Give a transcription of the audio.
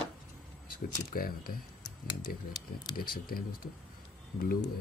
इसको चिपकाया होता है। यहाँ देख सकते हैं दोस्तों, ग्लू।